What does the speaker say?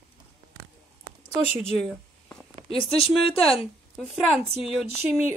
Co się dzieje? Jesteśmy we Francji. Dzisiaj mi.